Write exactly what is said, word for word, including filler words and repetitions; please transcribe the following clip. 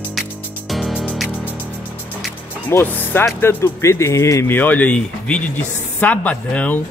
Moçada do B D M, olha aí, vídeo de sabadão.